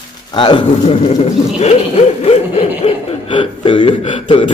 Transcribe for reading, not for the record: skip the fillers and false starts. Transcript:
À, thử.